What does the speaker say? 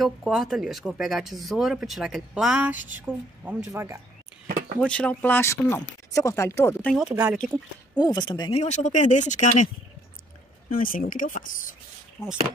Eu corto ali, acho que eu vou pegar a tesoura pra tirar aquele plástico. Vamos devagar. Não vou tirar o plástico, não. Se eu cortar ele todo, tem outro galho aqui com uvas também. Aí eu acho que eu vou perder esse de cá, né? Ai, senhor, o que que eu faço? Vamos lá.